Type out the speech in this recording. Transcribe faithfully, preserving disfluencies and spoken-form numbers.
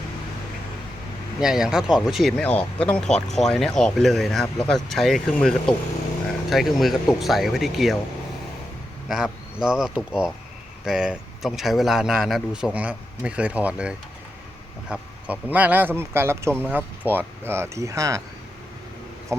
เนี่ยอย่างถ้าถอดหัวฉีดไม่ออกก็ต้องถอดคอยเนี้ยออกไปเลยนะครับ แล้วก็ใช้เครื่องมือกระตุกใช้เครื่องมือกระตุกใส่ไว้ที่เกลียว นะครับ แล้วก็กระตุกออก แต่ต้องใช้เวลานานนะดูทรงแล้วไม่เคยถอดเลย นะครับ ขอบคุณมากนะสำหรับการรับชมนะครับ Ford เอ่อ ที ห้า